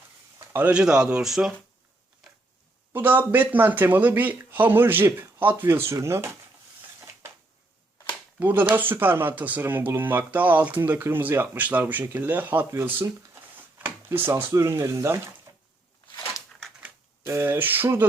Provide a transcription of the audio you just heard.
Aracı daha doğrusu. Bu da Batman temalı bir Hummer Jeep. Hot Wheels ürünü. Burada da Superman tasarımı bulunmakta. Altında kırmızı yapmışlar bu şekilde. Hot Wheels'ın lisanslı ürünlerinden. Şurada